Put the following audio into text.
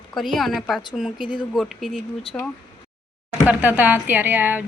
કરી અને પાછું મૂકી દીધું, ગોઠવી દીધું છે. કરતા હતા ત્યારે આ.